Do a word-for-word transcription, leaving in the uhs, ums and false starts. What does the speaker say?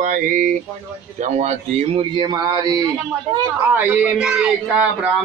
आहे. तेव्हा ती मुलगी म्हणाली, आई, मी एका ब्राह्मण.